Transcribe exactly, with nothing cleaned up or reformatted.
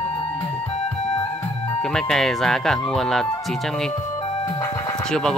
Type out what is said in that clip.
Cái mạch này giá cả nguồn là chín trăm nghìn, chưa bao gồm.